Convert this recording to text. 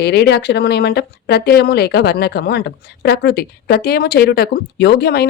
చేరేడి అక్షరమును ఏమంటాం? ప్రత్యయము లేక వర్ణకము అంటాం. ప్రకృతి ప్రత్యయము చేరుటకు యోగ్యమైన